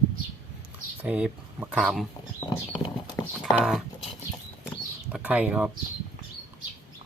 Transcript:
ใส่มะขาม ข่า ตะไคร้นะครับ